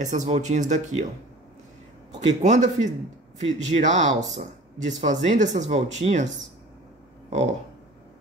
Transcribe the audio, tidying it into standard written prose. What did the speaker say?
Essas voltinhas daqui, ó. Porque quando eu girar a alça, desfazendo essas voltinhas, ó.